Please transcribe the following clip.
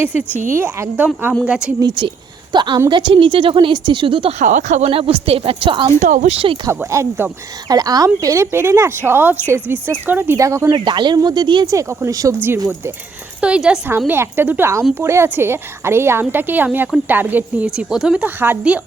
এসেছি একদম আম গাছের নিচে। তো আম গাছের নিচে যখন এসেছি, শুধু তো হাওয়া খাবো না, বুঝতেই পারছো, আম তো অবশ্যই খাবো একদম। আর আম পেরে পেরে না সব শেষ, বিশ্বাস করো। দিদা কখনো ডালের মধ্যে দিয়েছে, কখনো সবজির মধ্যে। তো এই যা সামনে একটা দুটো আম পড়ে আছে, আর এই আমটাকেই আমি এখন টার্গেট নিয়েছি। প্রথমে তো হাত দিয়ে।